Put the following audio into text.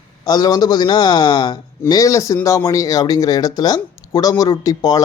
அதில் வந்து பார்த்திங்கன்னா மேல சிந்தாமணி அப்படிங்கிற இடத்துல குடமுருட்டி பாலம்.